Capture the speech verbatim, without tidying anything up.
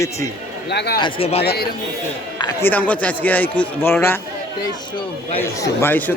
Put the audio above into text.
দিচ্ছি আজকে বাজার কি দাম করছে আজকে এই কু- বড়টা? তেইশশো। বাইশশো।